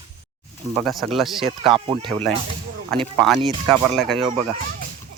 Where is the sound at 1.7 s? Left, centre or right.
Centre.